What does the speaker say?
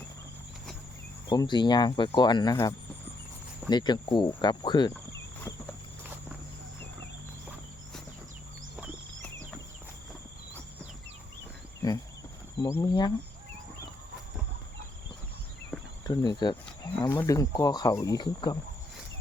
ผมสิย่างไปก่อนนะครับ เดี๋ยวจั่งกู้กลับคืน บ่มีหยัง ตัวนี้ก็เอามาดึงกอเข้าอีกคือเก่า